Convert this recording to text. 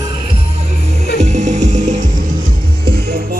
แล้วก็